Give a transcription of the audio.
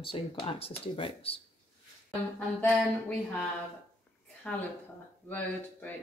So you've got access to your brakes. And then we have caliper, road brake.